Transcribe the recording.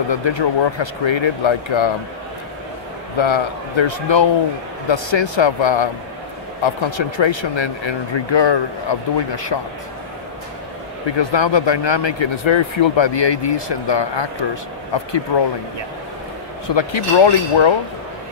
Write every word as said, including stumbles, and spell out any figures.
The digital world has created, like um, the there's no the sense of uh, of concentration and, and rigor of doing a shot, because now the dynamic, and it's very fueled by the A Ds and the actors, of keep rolling. Yeah. So the keep rolling world.